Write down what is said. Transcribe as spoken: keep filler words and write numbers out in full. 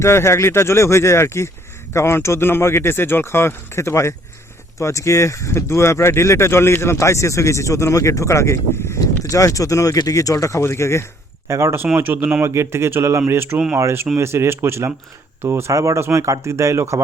এক লিটার জলে হয়ে যায় আর কি, কারণ চোদ্দো নম্বর গেটে এসে জল খাওয়া খেতে পায়। তো আজকে দু প্রায় দেড় লিটার জল নিয়ে গেছিলাম, তাই শেষ হয়ে গেছে চোদ্দো নম্বর গেট ঢোকার আগে। তো যাই, চোদ্দো নম্বর গেটে গিয়ে জলটা খাবো দেখি আগে। এগারোটার সময় চোদ্দো নম্বর গেট থেকে চলে এলাম রেস্ট রুম, আর রেস্ট রুমে এসে রেস্ট করছিলাম। তো সাড়ে বারোটার সময় কার্তিক দা এলো খাবার।